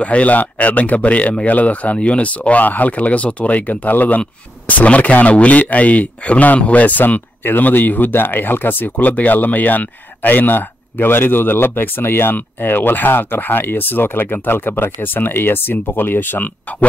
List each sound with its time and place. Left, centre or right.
0.0 s speech: left